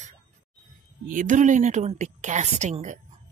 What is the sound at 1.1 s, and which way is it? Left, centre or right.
Speech, right.